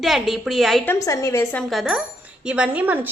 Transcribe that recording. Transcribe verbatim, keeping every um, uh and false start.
అంతే అండి. ఇప్పుడు ఈ ఐటమ్స్ అన్నీ వేసాం కదా, ఇవన్నీ మనం.